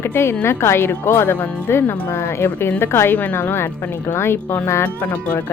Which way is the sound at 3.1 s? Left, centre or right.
Left.